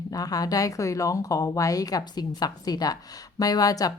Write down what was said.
นะคะ ได้เคยร้องขอไว้กับสิ่งศักดิ์สิทธิ์อะไม่ว่าจะ